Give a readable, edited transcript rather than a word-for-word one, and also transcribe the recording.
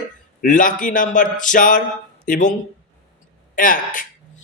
Lucky number 4 এবং 1।